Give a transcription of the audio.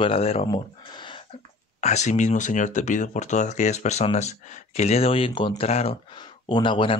Verdadero amor. Asimismo, Señor, te pido por todas aquellas personas que el día de hoy encontraron una buena